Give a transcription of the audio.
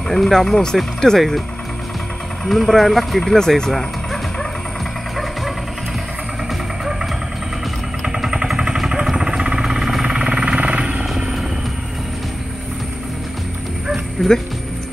എന്റെ അമ്മ set size, ഒന്നും പറയാനില്ല, കിടില സൈസാണ്. എടുത്തേ.